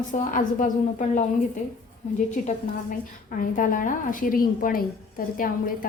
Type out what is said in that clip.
असं आजूबाजूनं पण लावून घेते, म्हणजे चिटकणार नाही. आणि त्याला ना अशी रिंग पण आहे, तर त्यामुळे.